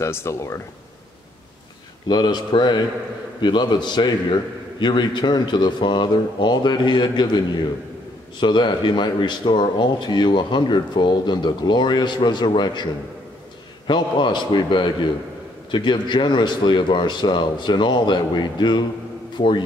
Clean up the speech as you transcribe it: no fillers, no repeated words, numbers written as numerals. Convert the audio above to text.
Says the Lord. Let us pray. Beloved Savior, you returned to the Father all that he had given you, so that he might restore all to you a hundredfold in the glorious resurrection. Help us, we beg you, to give generously of ourselves in all that we do for you.